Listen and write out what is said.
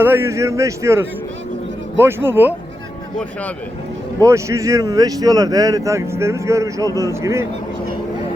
Da 125 diyoruz. Boş mu bu? Boş abi. Boş 125 diyorlar değerli takipçilerimiz, görmüş olduğunuz gibi.